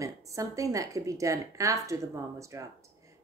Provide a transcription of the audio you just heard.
Something that could be done after the bomb was dropped.